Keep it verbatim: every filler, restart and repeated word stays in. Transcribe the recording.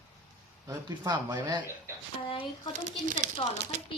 เออปิดฟาร์มไว้แม่ อะไรเขาต้องกินเสร็จก่อนแล้วค่อยปิด